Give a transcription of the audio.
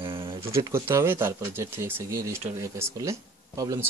Rotate করতে হবে। তারপর Z3X গিয়ে রিস্টোর FS করলে প্রবলেম।